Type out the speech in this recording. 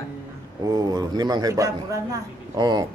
Oh, ini memang hebat. 3 bulan lah. Oh.